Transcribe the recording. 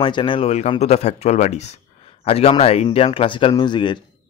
My channel, welcome to the Factual Buddies. আজকে আমরা Indian classical মিউজিকের